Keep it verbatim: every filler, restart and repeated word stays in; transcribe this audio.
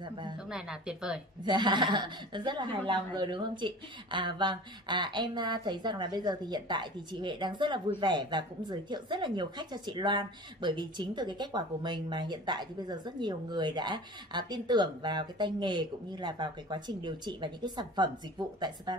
Dạ vâng. Lúc này là tuyệt vời. Dạ, rất là hài lòng rồi đúng không chị? À vâng, à, em thấy rằng là bây giờ thì hiện tại thì chị Huệ đang rất là vui vẻ và cũng giới thiệu rất là nhiều khách cho chị Loan, bởi vì chính từ cái kết quả của mình mà hiện tại thì bây giờ rất nhiều người đã à, tin tưởng vào cái tay nghề cũng như là vào cái quá trình điều trị và những cái sản phẩm dịch vụ tại Spa.